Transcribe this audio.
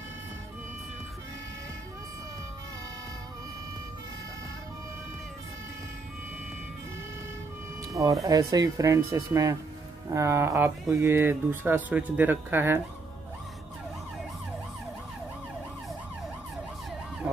और ऐसे ही फ्रेंड्स इसमें आपको ये दूसरा स्विच दे रखा है।